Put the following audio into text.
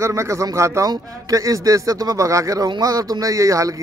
मैं कसम खाता हूँ कि इस देश से तुम्हें भगा के रहूंगा अगर तुमने यही हाल किया।